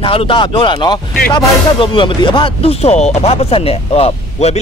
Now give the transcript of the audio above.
နာလို့တားပြောတာနော်။တားဘာဆက်ပြောပြီးမှမသိအဘသူ့စော်အဘပတ်စံနဲ့ဟိုဝယ်ပေး။